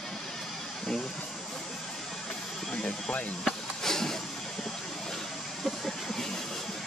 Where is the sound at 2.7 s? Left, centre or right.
Left.